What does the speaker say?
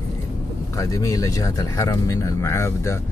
القادمين إلى جهة الحرم من المعابدة.